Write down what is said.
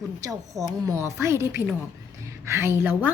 คุณเจ้าของหม้อไฟเด้พี่น้อง ให้ระวัง